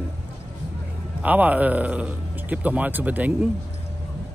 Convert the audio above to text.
Aber ich gebe doch mal zu bedenken,